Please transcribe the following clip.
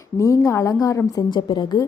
நீங்கள் அலங்காரம் செஞ்ச பிறகு.